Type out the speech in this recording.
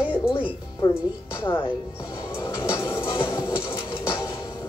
Leap for MeetKind.